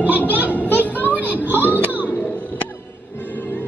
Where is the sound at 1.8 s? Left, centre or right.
Right.